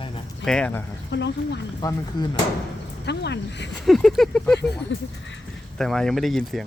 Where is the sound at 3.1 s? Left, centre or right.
Left.